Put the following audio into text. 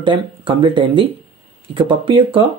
Time complete అయింది. ఇక పప్పి యొక్క